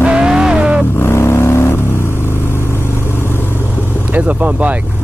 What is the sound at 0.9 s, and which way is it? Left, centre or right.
Vehicle, left.